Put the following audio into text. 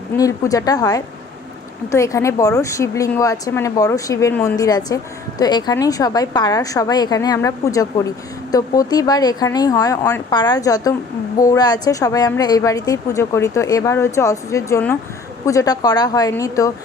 নীল পূজাটা হয়। তো এখানে বড় শিবলিঙ্গ আছে, মানে বড় শিবের মন্দির আছে। তো এখানেই সবাই, পাড়ার সবাই এখানে আমরা পুজো করি। তো প্রতিবার এখানেই হয়, পাড়ার যত বউরা আছে সবাই আমরা এই বাড়িতেই পুজো করি। তো এবার হচ্ছে অসুখের জন্য পুজোটা করা হয়নি। তো।